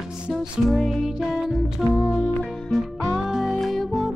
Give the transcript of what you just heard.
So straight and tall, I